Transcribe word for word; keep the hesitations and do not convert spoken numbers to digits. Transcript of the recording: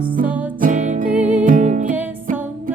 진리의 성령.